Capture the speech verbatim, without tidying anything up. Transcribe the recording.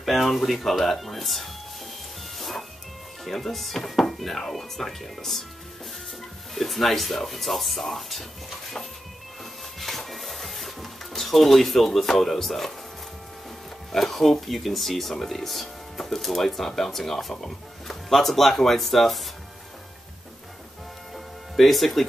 Bound, what do you call that when it's canvas? No, it's not canvas. It's nice though, it's all soft. Totally filled with photos though. I hope you can see some of these, if the light's not bouncing off of them. Lots of black and white stuff. Basically